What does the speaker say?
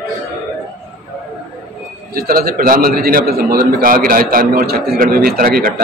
जिस तरह से प्रधानमंत्री जी ने अपने संबोधन में कहा कि राजस्थान में और छत्तीसगढ़ में भी इस तरह की घटना।